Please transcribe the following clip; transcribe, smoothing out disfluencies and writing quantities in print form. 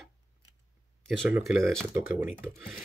Eso es lo que le da ese toque bonito.